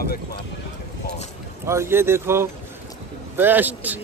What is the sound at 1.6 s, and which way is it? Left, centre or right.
A man's voice, centre.